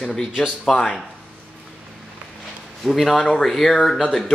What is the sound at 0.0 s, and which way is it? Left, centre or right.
Speech, centre.